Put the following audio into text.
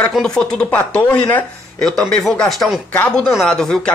Quando for tudo pra torre, né? Eu também vou gastar um cabo danado, viu? Que